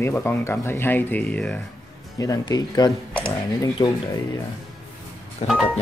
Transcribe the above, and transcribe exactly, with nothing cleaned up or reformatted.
Nếu bà con cảm thấy hay thì nhớ đăng ký kênh và nhớ nhấn chuông để có thể cập nhật.